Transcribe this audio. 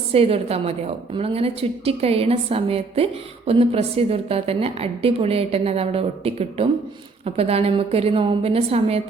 ചെയ്ത് കൊടുത്താൽ മതിയാവും. നമ്മളിങ്ങനെ ചുറ്റി കഴിയണ സമയത്ത് ഒന്ന് പ്രസ് ചെയ്ത് കൊടുത്താൽ തന്നെ അടിപൊളിയായിട്ട് തന്നെ അതവിടെ ഒട്ടിക്കിട്ടും. അപ്പോൾ ഇതാണ് നമുക്കൊരു നോമ്പിന്റെ സമയത്ത്.